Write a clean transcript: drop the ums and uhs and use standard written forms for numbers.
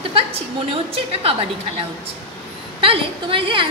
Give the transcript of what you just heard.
পাচ্ছি, মনে হচ্ছে এটা কাবাডি খেলা হচ্ছে। তাহলে তোমার যে।